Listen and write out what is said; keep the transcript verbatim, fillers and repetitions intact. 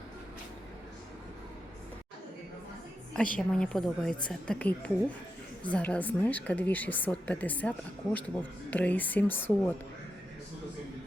А ще мені подобається такий пуф. Зараз знижка дві шістсот п'ятдесят, а коштував три сімсот.